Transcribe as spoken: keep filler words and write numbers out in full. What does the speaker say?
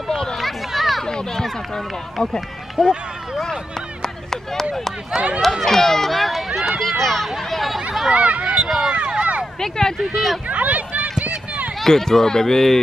He's not throwing the ball. Okay. Big throw, T T. Good throw, baby.